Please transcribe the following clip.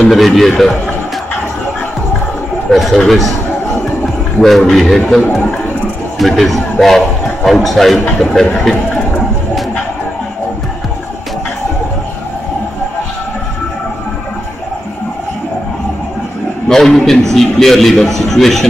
The radiator for service to our vehicle which is parked outside the factory. Now you can see clearly the situation.